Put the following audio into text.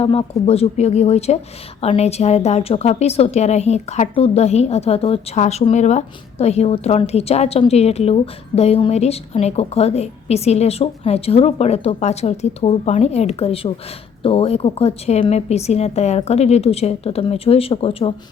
ખૂબ જ ઉપયોગી હોય છે. અને જ્યારે દાળ ચોખા પીસો ત્યારે અહીં ખાટું દહીં અથવા તો છાશ ઉમેરવા. તો અહીં હું 3થી 4 ચમચી જેટલું દહીં ઉમેરીશ અને એક વખત પીસી લેશું અને જરૂર પડે તો પાછળથી થોડું પાણી એડ કરીશું. તો એક વખત છે મેં પીસીને તૈયાર કરી લીધું છે, તો તમે જોઈ શકો છો.